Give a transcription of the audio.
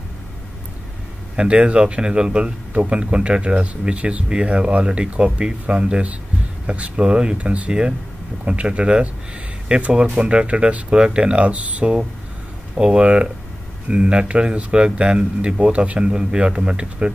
And there is option available, token contract address, which is we have already copied from this explorer. You can see here the contract address. If our contract address correct and also our network is correct, then the both option will be automatically.